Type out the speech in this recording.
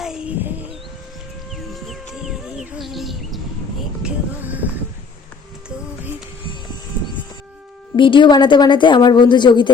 Video বানাতে বানাতে আমার বন্ধু যোগিতা।